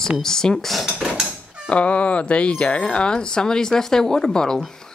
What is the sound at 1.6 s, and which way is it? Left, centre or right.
Speech, left.